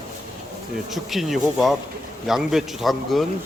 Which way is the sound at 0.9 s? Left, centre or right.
Centre.